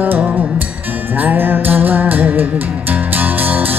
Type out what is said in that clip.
I die on the line.